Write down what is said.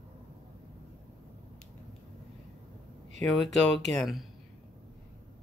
Here we go again.